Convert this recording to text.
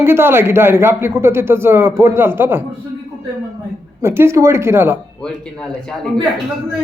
संगीत आला की डायरेक्ट आपली कुठं तिथंच फोन झालता ना. फुरसुंगी कुठे आहे मला माहित नाही. मग तीच की वडकीन आला. ओळखीन आला. पण भेटलंच नाही.